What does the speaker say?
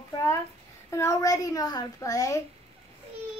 Minecraft, and I already know how to play.